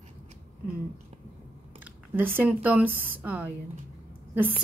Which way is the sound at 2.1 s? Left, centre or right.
Centre.